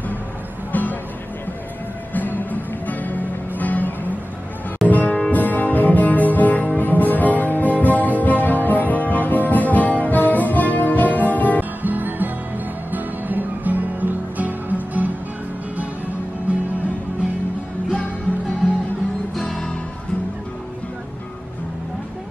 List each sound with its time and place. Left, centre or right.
0.7 s music: left
2.1 s music: left
11.8 s music: right
16.5 s music: right
19.3 s music: centre